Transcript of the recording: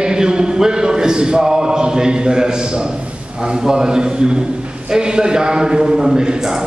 In più, quello che si fa oggi che interessa ancora di più è il legame con il mercato.